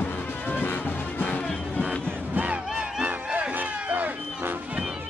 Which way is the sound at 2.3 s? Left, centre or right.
Right.